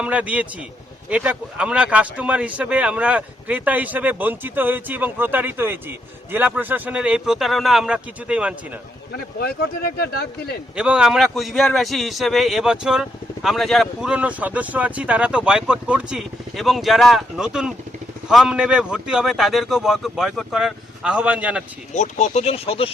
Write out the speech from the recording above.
আমরা দিয়েছি, এটা আমরা কাস্টমার হিসেবে, আমরা ক্রেতা হিসেবে বঞ্চিত হয়েছি এবং প্রতারিত হয়েছি। জেলা প্রশাসনের এই প্রতারণা আমরা কিছুতেই মানছি না। মানে বয়কটের একটা ডাক দিলেন। এবং আমরা কুচবিহারবাসী হিসেবে এবছর আমরা যারা পুরনো সদস্য আছি তারা তো বয়কট করছি, এবং যারা নতুন ফর্ম নেবে, ভর্তি হবে, তাদেরকেও বয়কট করার আহ্বান জানাচ্ছি। মোট কতজন সদস্য?